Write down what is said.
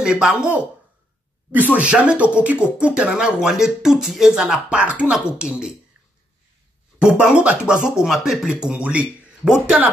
Bango biso jamais tokoki kokutana na Rwandais tutsi, ezala partout na kokende, po bango bato bazoboma peuple congolais. Botala.